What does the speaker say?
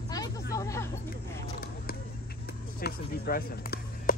I have to slow down. Let's take some deep breaths in.